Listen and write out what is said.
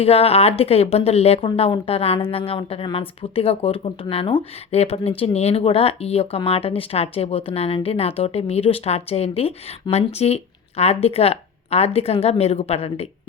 ఆర్థిక ఇబ్బందులు లేకుండా ఉంటారు, ఆనందంగా ఉంటారని మనస్ఫూర్తిగా కోరుకుంటున్నాను. రేపటి నుంచి నేను కూడా ఈ యొక్క మాటని స్టార్ట్ చేయబోతున్నానండి. నాతోటి మీరు స్టార్ట్ చేయండి. మంచి ఆర్థికంగా మెరుగుపడండి.